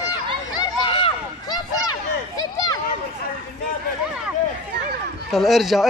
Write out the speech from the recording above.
يلا ارجع.